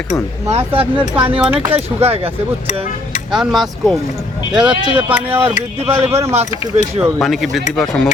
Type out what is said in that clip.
এখন মাছ আপনার পানি অনেকটাই শুকায় গেছে, বুঝছেন, এখন মাছ কম দেখা যাচ্ছে যে পানি আবার বৃদ্ধি পাইলে পরে মাছ একটু বেশি হবে। পানি কি বৃদ্ধি পাওয়ার সম্ভব?